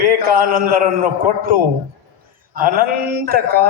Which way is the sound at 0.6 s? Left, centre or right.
Right.